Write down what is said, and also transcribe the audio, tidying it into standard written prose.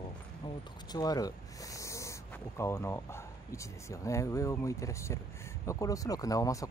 特徴あるお顔の位置ですよね。上を向いてらっしゃる。これおそらく直政。